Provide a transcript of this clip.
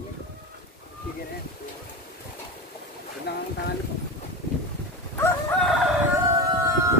Sige na yan. Huwag na kang tangali po.